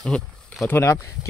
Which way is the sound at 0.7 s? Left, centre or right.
Left.